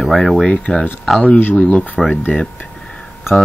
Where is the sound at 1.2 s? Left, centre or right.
Left.